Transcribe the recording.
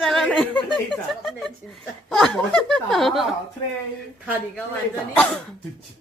잘하네. Trailblazer. 네, 진짜. 멋있다. Trail. 다리가 완전히.